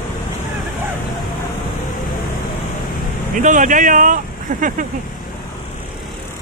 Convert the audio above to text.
林董事长加油！